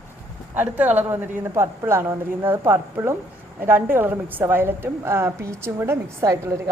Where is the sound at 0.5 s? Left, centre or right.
Right.